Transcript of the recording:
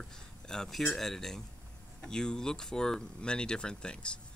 Peer editing, you look for many different things.